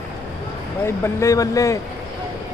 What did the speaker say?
भाई बल्ले बल्ले।